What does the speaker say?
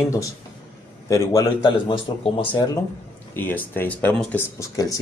Windows. Pero igual ahorita les muestro cómo hacerlo y esperemos que el